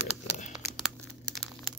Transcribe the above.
Right there.